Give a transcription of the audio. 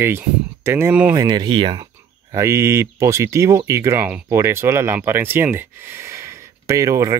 Tenemos energía ahí positivo y ground, por eso la lámpara enciende. Pero